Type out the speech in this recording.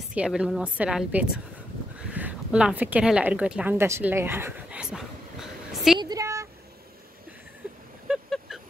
قبل ما نوصل على البيت. والله عم فكر هلا ارقد لعندها شليها. لحظة. سيدرا.